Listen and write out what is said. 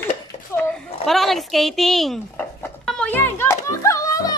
Parang ka nag-skating. Mo yan, go, go, go, go, go!